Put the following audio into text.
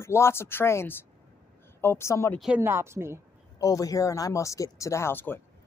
Lots of trains. Oh, somebody kidnaps me over here and I must get to the house quick.